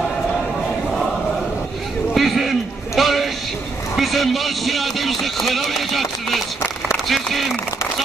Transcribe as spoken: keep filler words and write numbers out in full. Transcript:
Bizim barış, bizim barış irademizi kıramayacaksınız. Sizin